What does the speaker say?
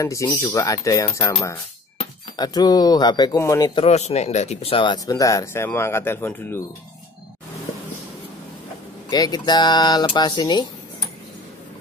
Di sini juga ada yang sama. Aduh, HP ku moni terus nek ndak di pesawat. Sebentar, saya mau angkat telepon dulu. Oke, kita lepas ini.